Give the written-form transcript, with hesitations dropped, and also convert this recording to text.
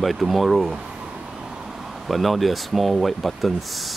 By tomorrow. But now they are small white buttons.